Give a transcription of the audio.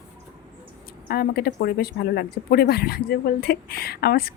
আর আমাকে এটা পরে বেশ ভালো লাগছে, পরে ভালো লাগছে বলতে আমার।